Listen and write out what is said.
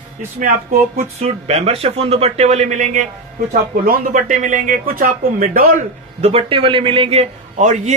इसमें आपको कुछ सूट बैम्बर शिफॉन दुपट्टे वाले मिलेंगे, कुछ आपको लोन दुपट्टे मिलेंगे, कुछ आपको मिडोल दुपट्टे वाले मिलेंगे। और ये।